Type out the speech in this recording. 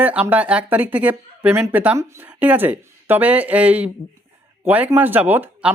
আমরা 1 তারিখ থেকে পেমেন্ট পেতাম, ঠিক আছে। তবে এই কয়েক মাস যাবৎ।